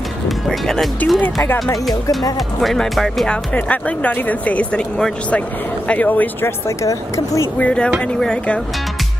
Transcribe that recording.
We're gonna do it. I got my yoga mat, wearing my Barbie outfit. I'm like not even phased anymore. Just like I always dress like a complete weirdo anywhere I go.